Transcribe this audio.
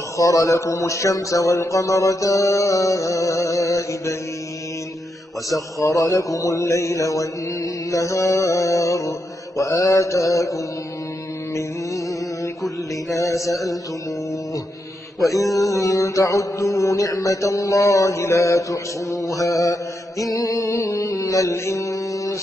سخر لكم الشمس والقمر دائبين وسخر لكم الليل والنهار وآتاكم من كل ما سألتموه وإن تعدوا نعمة الله لا تحصوها إن الإنسان.